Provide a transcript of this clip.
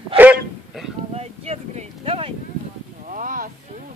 Молодец, Грей. Давай. Да, супер.